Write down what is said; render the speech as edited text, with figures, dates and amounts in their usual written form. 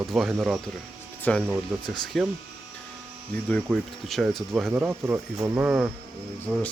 Два генератори спеціально для цих схем, до якої підключаються два генератора, і вона в залежності